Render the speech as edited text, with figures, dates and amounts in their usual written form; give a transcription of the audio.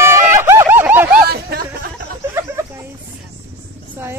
Guys, so I